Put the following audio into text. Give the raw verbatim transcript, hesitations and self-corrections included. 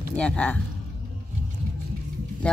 เนี่ยค่ะ